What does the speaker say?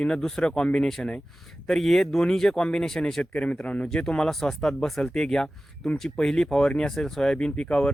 दुसरं कॉम्बिनेशन आहे. तर हे दोन्ही जे कॉम्बिनेशन आहे शेतकरी मित्रांनो, जे तुम्हाला स्वस्तात बसेल ते घ्या. तुमची पहिली फवारणी असेल सोयाबीन पिकावर.